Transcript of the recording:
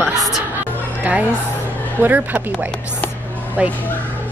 Must. Guys, what are puppy wipes? Like,